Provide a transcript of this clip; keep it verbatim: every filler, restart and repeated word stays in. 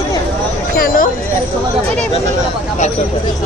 কেন?